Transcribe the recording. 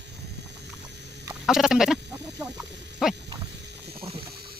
औषधात असते ना? होय.